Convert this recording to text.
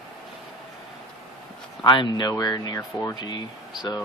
I am nowhere near 4G, so.